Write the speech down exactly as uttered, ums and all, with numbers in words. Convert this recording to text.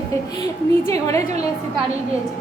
নিচে ঘরে চলে এসেছি, তাড়িয়ে দিয়েছে।